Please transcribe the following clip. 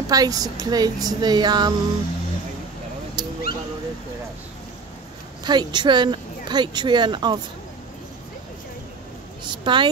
Basically to the Patron of Spain.